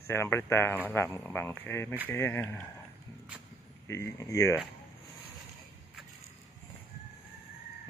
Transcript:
Xe Lambretta mà làm bằng cái mấy cái dừa.